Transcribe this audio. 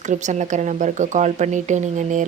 டிஸ்கிரிப்ஷனில் இருக்கிற நம்பருக்கு கால் பண்ணிவிட்டு நீங்கள் நேரில்.